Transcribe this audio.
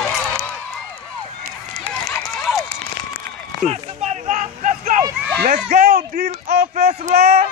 Let's go. Let's go, D offensive line.